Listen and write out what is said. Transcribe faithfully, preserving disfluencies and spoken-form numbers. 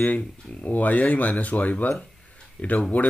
Y i minus Y bar এটা উপরে।